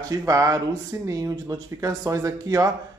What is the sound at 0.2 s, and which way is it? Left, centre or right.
Speech, right.